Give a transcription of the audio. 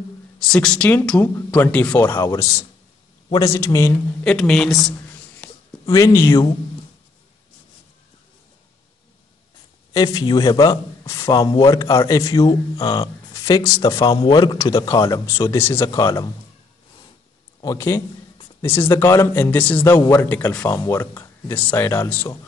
16 to 24 hours. What does it mean? It means if you have a formwork, or if you fix the formwork to the column. So this is a column, okay, this is the column and this is the vertical formwork, this side also.